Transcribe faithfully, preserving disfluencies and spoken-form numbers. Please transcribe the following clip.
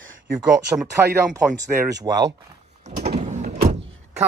You've got some tie down points there as well.